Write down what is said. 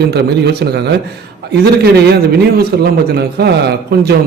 மாதிரி யோசிச்சிருக்காங்க. இதற்கிடையே அந்த விநியோகஸ்தர்லாம் பார்த்தீங்கன்னாக்கா கொஞ்சம்.